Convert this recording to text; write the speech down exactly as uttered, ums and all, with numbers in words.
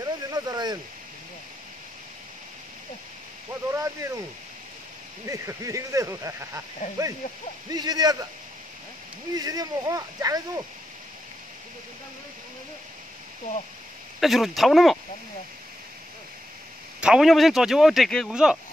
那就是头那么，头那不是做就我这个工作。